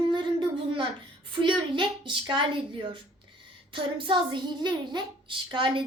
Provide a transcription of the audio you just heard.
Bulunan flor ile işgal ediliyor. Tarımsal zehirler ile işgal.